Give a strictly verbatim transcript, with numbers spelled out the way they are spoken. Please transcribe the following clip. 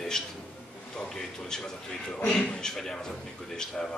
Tagjaitól és vezetőitől hatékony és fegyelmezett működést elvárni.